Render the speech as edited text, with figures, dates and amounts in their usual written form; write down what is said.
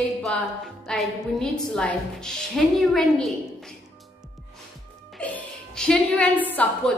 But like we need to like genuine support.